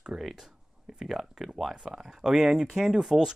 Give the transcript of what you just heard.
Great if you got good Wi-Fi. Oh yeah, and you can do full